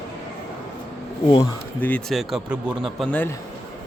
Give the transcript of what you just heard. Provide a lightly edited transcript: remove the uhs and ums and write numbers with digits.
О, дивіться, яка приборна панель.